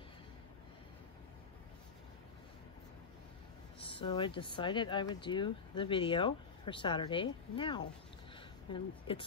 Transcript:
So I decided I would do the video for Saturday now. And it's